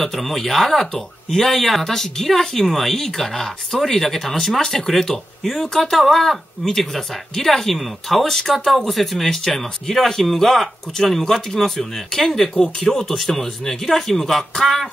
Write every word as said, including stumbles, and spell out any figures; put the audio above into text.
だったらもう嫌だと。いやいや、私ギラヒムはいいから、ストーリーだけ楽しませてくれという方は見てください。ギラヒムの倒し方をご説明しちゃいます。ギラヒムがこちらに向かってきますよね。剣でこう切ろうとしてもですね、ギラヒムがカーン。